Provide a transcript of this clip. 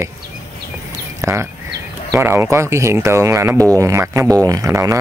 Đó. Bắt đầu có cái hiện tượng là nó buồn, mặt nó buồn, bắt đầu nó.